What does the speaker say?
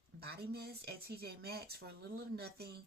Body mist at TJ Maxx for a little of nothing.